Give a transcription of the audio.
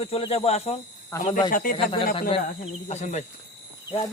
চলে যাব, আসুন আমাদের সাথেই থাকবেন আপনারা। আসেন এদিকে। আসেন ভাই।